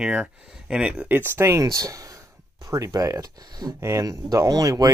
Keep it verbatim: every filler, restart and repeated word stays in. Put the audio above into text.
Here, and it, it stains pretty bad. And the only way